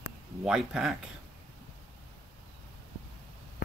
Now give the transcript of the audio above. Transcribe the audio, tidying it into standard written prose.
Wipac.